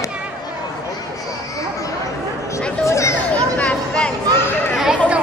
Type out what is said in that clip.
I don't.